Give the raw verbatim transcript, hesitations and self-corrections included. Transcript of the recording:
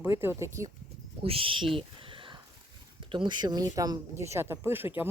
Робити отакі кущі. Тому що мені там дівчата пишуть, а.